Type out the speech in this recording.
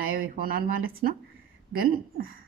ይሆናል ማለት ነው። ግን።